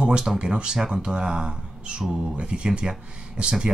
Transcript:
Esto, aunque no sea con toda su eficiencia, es sencillamente